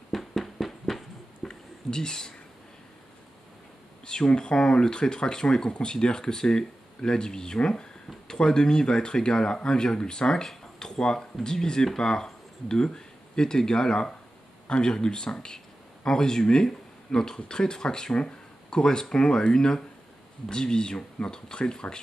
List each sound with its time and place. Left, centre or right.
0.1 s a sound: centre
1.5 s whispering: centre
4.0 s a man's voice: centre